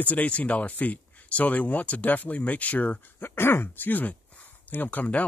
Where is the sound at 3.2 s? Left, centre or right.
Left.